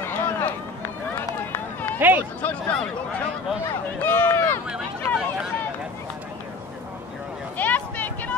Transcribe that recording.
Hey! Touchdown. Aspik, get